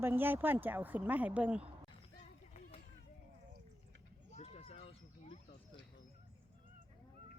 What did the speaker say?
เบิ่งยายพรจะเอาขึ้นมาให้เบิ่ง Ist das auch schon vom Lüftausgehört?